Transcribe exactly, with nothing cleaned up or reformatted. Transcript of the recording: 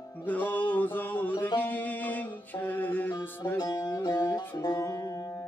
به آزادگی کس نگونه چون.